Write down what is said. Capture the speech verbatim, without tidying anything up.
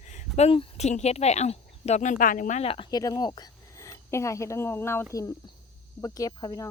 เบิ่งทิ้งเฮ็ดไว้เอ้าดอกนั้นบานออกมาแล้วเฮ็ดละโงก นี่ค่ะเฮ็ดละโงกเน่าทิ่ม บ่เก็บค่ะพี่น้อง